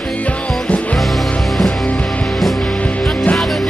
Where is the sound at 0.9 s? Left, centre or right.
Centre.